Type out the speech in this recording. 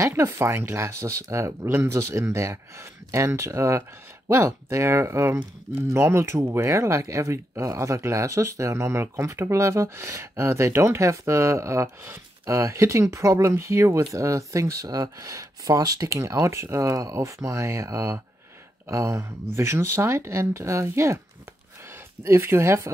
Magnifying glasses lenses in there, and well, they're normal to wear like every other glasses. They are normal, comfortable level. They don't have the hitting problem here with things far sticking out of my vision side. And yeah, if you have